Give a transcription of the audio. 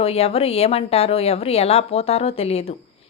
ఎవరు ఏమంటారో, ఎవరు ఎలా పోతారో తెలియదు.